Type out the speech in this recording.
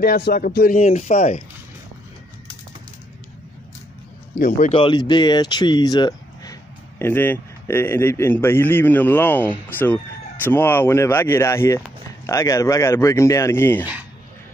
Down so I can put it in the fire. You gonna break all these big ass trees up, and then but he leaving them long. So tomorrow, whenever I get out here, I gotta break them down again.